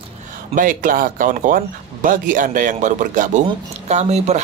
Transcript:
Baiklah kawan-kawan, bagi Anda yang baru bergabung, kami